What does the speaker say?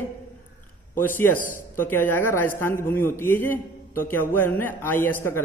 OCS, तो क्या हो जाएगा? राजस्थान की भूमि होती है ये, तो क्या हुआ, इन्होंने IAS का कर।